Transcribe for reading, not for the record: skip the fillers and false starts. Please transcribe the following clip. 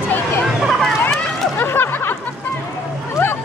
Take it.